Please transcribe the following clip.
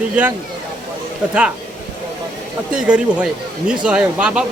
દિવ્યાંગ તથા અતિ ગરીબ હોય, નિસહાય, મા બાપ.